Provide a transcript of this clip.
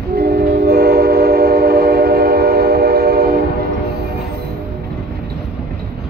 (no speech)